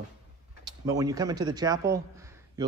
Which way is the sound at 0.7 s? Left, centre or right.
Centre.